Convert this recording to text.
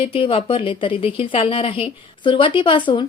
तीळ वापरले तरी देखील चालणार आहे. सुरुवातीपासून.